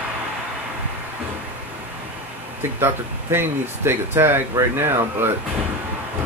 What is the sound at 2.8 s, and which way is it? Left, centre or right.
Speech, right.